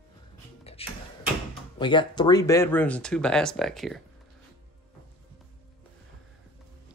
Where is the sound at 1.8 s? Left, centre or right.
Centre.